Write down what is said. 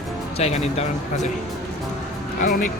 জায়গা নির্ধারণ করা যায়। আর অনেক।